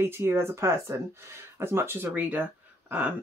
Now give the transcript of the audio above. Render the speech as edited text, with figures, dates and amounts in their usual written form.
Be to you as a person as much as a reader.